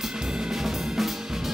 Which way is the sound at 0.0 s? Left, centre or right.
Centre.